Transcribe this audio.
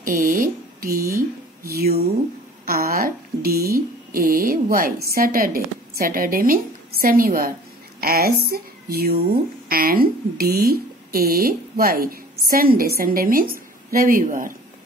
Saturday. Saturday. Saturday means शनिवार। Sunday. Sunday. Sunday means रविवार।